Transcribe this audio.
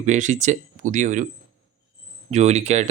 ഉപേക്ഷിച്ച് പുതിയൊരു ജോലിക്കായിട്ട്.